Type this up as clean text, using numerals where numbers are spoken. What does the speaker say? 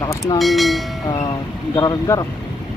Lakas ng gargar.